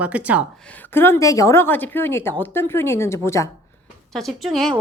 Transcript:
거야. 그쵸? 그런데 여러 가지 표현이 있다. 어떤 표현이 있는지 보자. 자, 집중해.